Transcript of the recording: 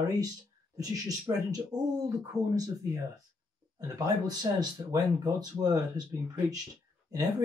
East, that it should spread into all the corners of the earth. And the Bible says that when God's word has been preached in every